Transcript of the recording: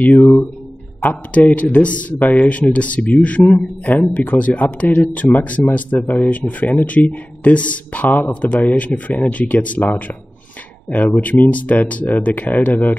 You update this variational distribution, and because you update it to maximize the variational free energy, this part of the variational free energy gets larger, which means that the KL divergence